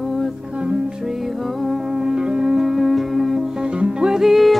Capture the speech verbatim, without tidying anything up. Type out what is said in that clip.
North Country home, where the